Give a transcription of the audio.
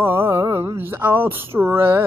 Arms outstretched.